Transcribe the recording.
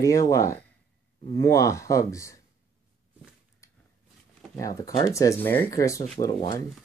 A lot. Mwah, hugs. Now, the card says, Merry Christmas, little one.